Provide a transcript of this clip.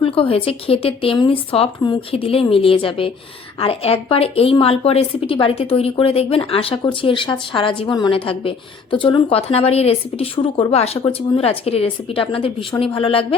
ফুলকো হয়েছে, খেতে তেমনি সফট, মুখে দিলে মিলিয়ে যাবে। আর একবার এই মালপোয়া রেসিপিটি বাড়িতে তৈরি করে দেখবেন, আশা করছি এর স্বাদ সারা জীবন মনে থাকবে। তো চলুন কথা না বাড়িয়ে রেসিপিটি শুরু করব। আশা করছি বন্ধুরা আজকের এই রেসিপিটা আপনাদের ভীষণই ভালো লাগবে।